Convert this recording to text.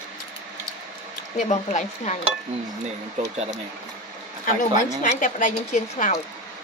នេះបងកន្លែងឆ្ងាញ់ នេះខ្ញុំចូលចិត្តនេះ អានោះមិនឆ្ងាញ់តែប្តីខ្ញុំជៀនខ្លោច។